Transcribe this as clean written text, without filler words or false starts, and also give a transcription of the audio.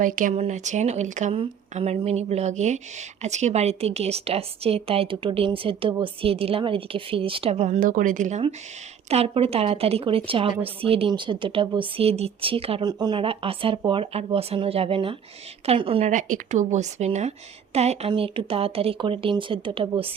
সবাই কেমন আছেন? Welcome আমার মিনি ব্লগে। আজকে বাড়িতে গেস্ট আসছে, তাই দুটো ডিম সেদ্ধ বসিয়ে দিলাম আর এদিকে ফ্রিজটা বন্ধ করে দিলাম। তারপরে তাড়াতাড়ি করে চা বসিয়ে ডিম সেদ্ধটা বসিয়ে দিচ্ছি, কারণ ওনারা আসার পর আর বসানো যাবে না, কারণ ওনারা একটুও বসবে না। তাই আমি একটু তাড়াতাড়ি করে ডিম সেদ্ধটা বসিয়ে।